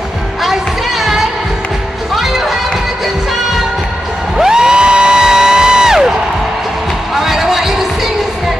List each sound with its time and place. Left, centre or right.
0.4 s music: centre
4.4 s music: centre
7.2 s music: centre